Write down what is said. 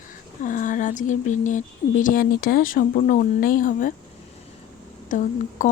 আর আজকের বিরিয়ানিটা সম্পূর্ণ উনুনেই হবে। তো।